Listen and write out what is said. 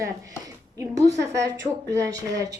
Bu sefer çok güzel şeyler çıktı.